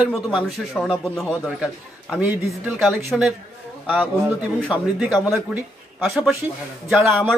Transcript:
মতো মানুষের শরণাপন্ন হওয়া দরকার। আমি এই ডিজিটাল কালেকশনের উন্নতি এবং সমৃদ্ধি কামনা করি। পাশাপাশি যারা আমার